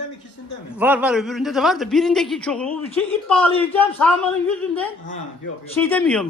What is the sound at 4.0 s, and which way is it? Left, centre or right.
Speech, centre.